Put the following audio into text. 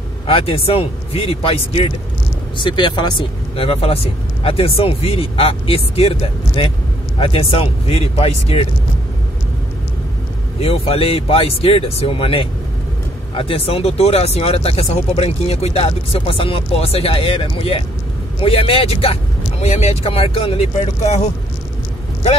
Atenção, vire para a esquerda. O CPF fala assim, nós vai falar assim: atenção, vire à esquerda, né? Atenção, vire para a esquerda. Eu falei para a esquerda, seu mané. Atenção, doutora, a senhora tá com essa roupa branquinha, cuidado que se eu passar numa poça já era, mulher. Mulher médica! A mulher médica marcando ali perto do carro. Galera,